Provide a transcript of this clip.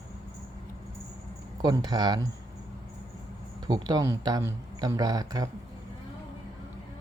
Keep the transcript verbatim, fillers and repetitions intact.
ก้นฐาน ถูกต้องตามตำราครับ